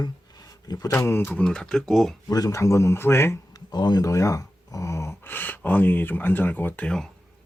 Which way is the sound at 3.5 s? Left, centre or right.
Left.